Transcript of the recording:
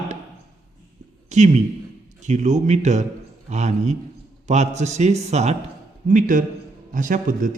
किमी, किलोमीटर आणि 560 मीटर अशा पद्धती.